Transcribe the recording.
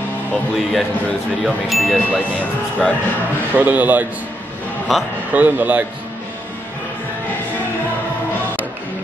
Hopefully you guys enjoy this video. Make sure you guys like and subscribe. Show them the legs. Huh? Show them the legs.